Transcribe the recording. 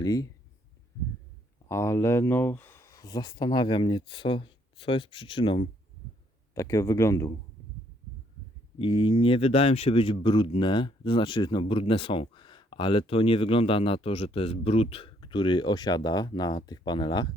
Ale no zastanawia mnie, co jest przyczyną takiego wyglądu. I nie wydają się być brudne, to znaczy no brudne są, ale to nie wygląda na to, że to jest brud, który osiada na tych panelach.